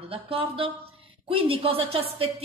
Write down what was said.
D'accordo? Quindi cosa ci aspettiamo?